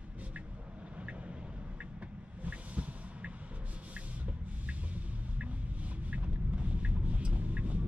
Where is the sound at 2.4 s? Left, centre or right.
Right.